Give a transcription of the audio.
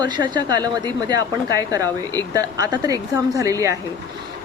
वर्षाच्या कालावधीमध्ये आपण काय करावे? एकदा आता तर एक्झाम झालेली आहे.